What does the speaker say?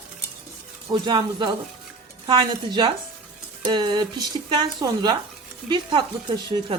Ocağımıza alıp kaynatacağız. Piştikten sonra bir tatlı kaşığı kadar.